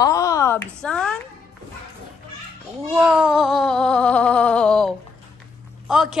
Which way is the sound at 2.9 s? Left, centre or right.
Centre.